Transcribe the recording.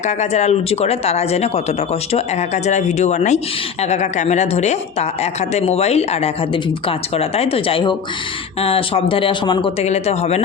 একা একা যারা লুচি করে তারা জানে কতটা কষ্ট। একা একা যারা ভিডিও বানায়, একা একা ক্যামেরা ধরে, তা এক হাতে মোবাইল আর এক হাতে কাজ করা, তাই তো। যাই হোক, সব ধারে আর সমান করতে গেলে তো হবে না।